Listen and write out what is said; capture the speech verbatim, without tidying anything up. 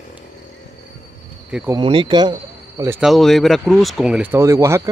Que comunica al estado de Veracruz con el estado de Oaxaca.